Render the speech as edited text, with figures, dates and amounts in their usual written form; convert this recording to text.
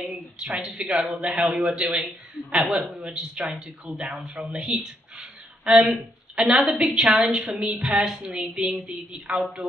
Trying to figure out what the hell we were doing. Well, we were just trying to cool down from the heat. Another big challenge for me personally, being the outdoor